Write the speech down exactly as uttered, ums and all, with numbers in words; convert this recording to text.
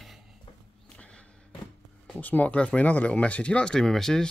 What's Mark left me another little message. He likes leaving me messages.